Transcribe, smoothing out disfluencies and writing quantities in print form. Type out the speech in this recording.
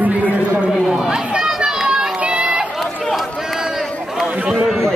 Let's go, Milwaukee!